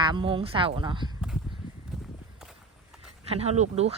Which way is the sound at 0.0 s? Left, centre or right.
Centre.